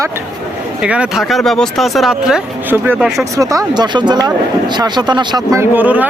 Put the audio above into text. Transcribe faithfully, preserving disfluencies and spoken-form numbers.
এখানে থাকার ব্যবস্থা আছে রাত্রে। সুপ্রিয় দর্শক শ্রোতা, যশোর জেলার শার্শা থানার সাত মাইল গরুর হাট।